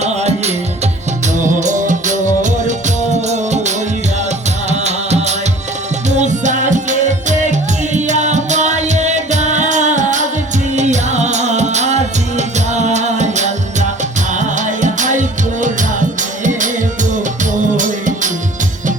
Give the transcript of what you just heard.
মায়ে নজর কইরা চায়। মুসাকে দেখিয়া মায়ে ডাক দিয়া জিগায়, আল্লাহ আয় হায় কোরআনে গো কইলি।